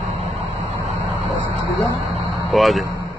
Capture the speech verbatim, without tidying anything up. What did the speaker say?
لو خدت بالله. واضح.